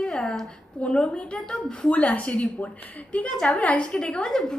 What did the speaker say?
15 মিনিটে তো ভুল আসে রিপোর্ট, ঠিক আছে? আমি রাজেশকে ডেকে বলছি।